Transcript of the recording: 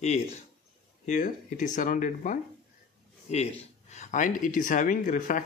air. Here it is surrounded by air and it is having